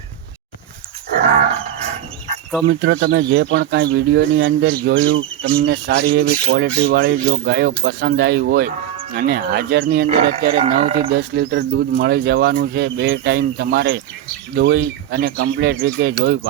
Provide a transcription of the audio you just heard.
તો મિત્રો, તમે જે પણ કાંઈ વિડીયોની અંદર જોયું, તમને સારી એવી ક્વોલિટીવાળી જો ગાયો પસંદ આવી હોય અને હાજરની અંદર અત્યારે 9થી 10 લીટર દૂધ મળી જવાનું છે. બે ટાઈમ તમારે દોઈ અને કમ્પ્લીટ રીતે જોઈ.